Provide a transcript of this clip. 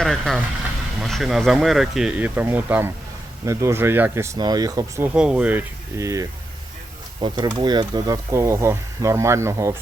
Америка, машина з Америки, і тому там не дуже якісно їх обслуговують і потребує додаткового нормального.